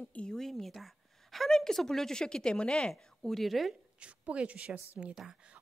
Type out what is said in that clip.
이유입니다. 하나님께서 불러주셨기 때문에 우리를 축복해 주셨습니다.